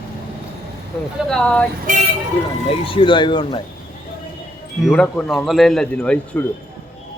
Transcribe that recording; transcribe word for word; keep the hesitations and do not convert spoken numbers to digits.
నగిషీలు అవి ఉన్నాయి. ఇది కూడా కొన్ని వందలేళ్ళ దీని వయసు చూడు.